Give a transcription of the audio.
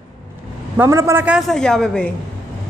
Vámonos para la casa ya, bebé.